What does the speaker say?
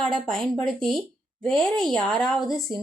கார்டை பயன்படுத்தி வேற யாராவது சிம்.